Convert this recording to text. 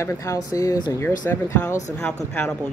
Seventh house is and your seventh house and how compatible.